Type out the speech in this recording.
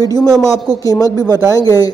Video में हम आपको कीमत भी बताएंगे।